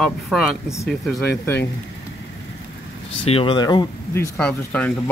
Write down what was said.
Up front and see if there's anything to see over there. Oh, these clouds are starting to